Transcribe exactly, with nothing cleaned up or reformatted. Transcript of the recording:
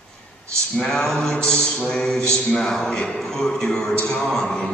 Smell it, slave, smell it, put your tongue in.